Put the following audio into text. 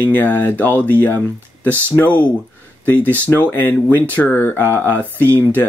All the snow and winter themed